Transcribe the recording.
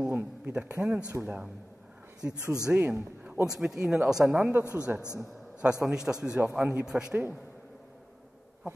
Wieder kennenzulernen, sie zu sehen, uns mit ihnen auseinanderzusetzen. Das heißt doch nicht, dass wir sie auf Anhieb verstehen. Aber